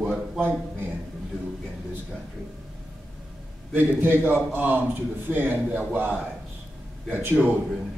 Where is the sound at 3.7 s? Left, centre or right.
Right.